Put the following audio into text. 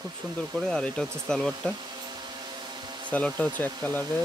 খুব সুন্দর করে। আর এটা হচ্ছে সালোয়ারটা, সালোয়ারটা হচ্ছে এক কালারের।